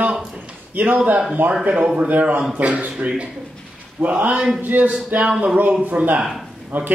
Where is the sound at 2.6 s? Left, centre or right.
Right.